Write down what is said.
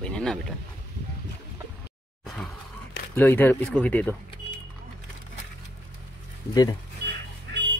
पहने ना बेटा। लो इधर इसको भी दे दो, दे दे।